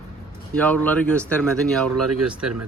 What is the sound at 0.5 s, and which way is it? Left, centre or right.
Speech, centre.